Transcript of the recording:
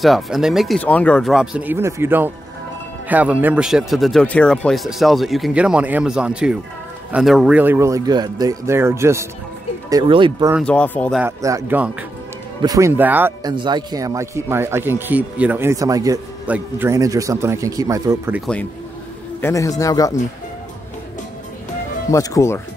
Stuff. And they make these On Guard drops, and even if you don't have a membership to the doTERRA place that sells it, you can get them on Amazon too. And they're really, really good. They are just, it really burns off all that gunk. Between that and Zicam, I can keep, you know, anytime I get like drainage or something, I can keep my throat pretty clean. And it has now gotten much cooler.